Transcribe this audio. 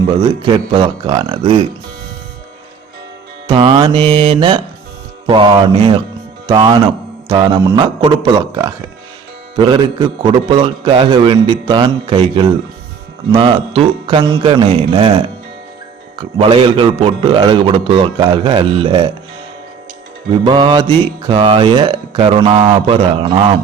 என்பது கேட்பதற்கானது. தானேன பாணிர், தானம், தானம்னா கொடுப்பதற்காக, பிறருக்கு கொடுப்பதற்காக வேண்டித்தான் கைகள். ந து கங்கணேன, வளையல்கள் போட்டு அழகுபடுத்துவதற்காக அல்ல. விபாதி காய கருணாபராணாம்.